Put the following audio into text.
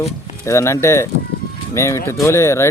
ఏదన్నంటే మేము ఇటు తోలే.